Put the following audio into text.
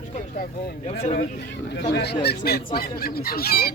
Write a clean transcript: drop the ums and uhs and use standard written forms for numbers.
Це відлучається від цих.